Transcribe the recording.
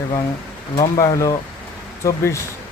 এবং লম্বা হলো 24।